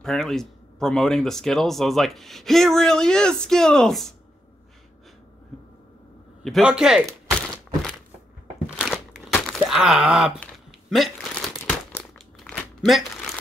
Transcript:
Apparently he's promoting the Skittles. I was like, he really is Skittles! You pick Okay. Stop. Me. Me.